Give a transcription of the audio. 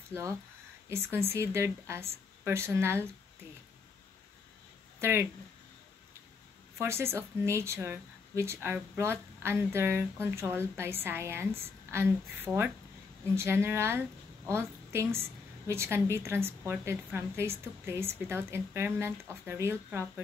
Law is considered as personality. Third, forces of nature which are brought under control by science. And fourth, in general, all things which can be transported from place to place without impairment of the real property.